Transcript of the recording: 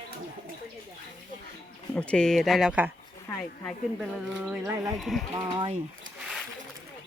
โอเคได้แล้วค่ะ ถ่ายขึ้นไปเลย ไล่ไล่ขึ้นไป